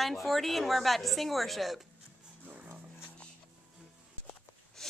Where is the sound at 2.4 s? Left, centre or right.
Right.